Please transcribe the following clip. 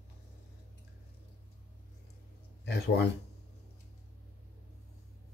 There's one.